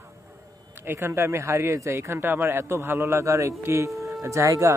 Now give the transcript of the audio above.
এখানটা আমি হারিয়ে যাই। এখানটা আমার এত ভালো লাগার একটি জায়গা।